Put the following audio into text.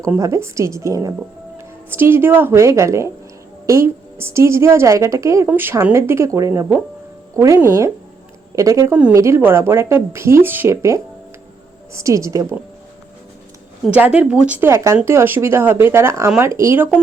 এরকমভাবে স্টিচ দিয়ে নেব। স্টিচ দেওয়া হয়ে গেলে এই স্টিচ দেওয়া জায়গাটাকে এরকম সামনের দিকে করে নেব। করে নিয়ে এটাকে এরকম মিডিল বরাবর একটা ভি শেপে স্টিচ দেব। যাদের বুঝতে একান্তই অসুবিধা হবে তারা আমার এই রকম।